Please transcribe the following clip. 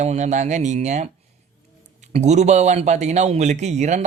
தாங்க நீங்கள். குரு பகவான் பார்த்தீங்கன்னா உங்களுக்கு இரண்டாம்